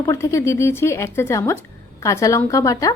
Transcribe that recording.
উপর থেকে দিয়ে দিয়েছি 1 চা চামচ কাঁচা লঙ্কা বাটা।